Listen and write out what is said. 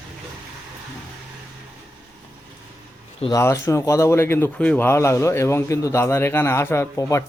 তো দাদার সঙ্গে কথা বলে কিন্তু খুবই ভালো লাগলো এবং কিন্তু দাদার এখানে আসার প্রপার।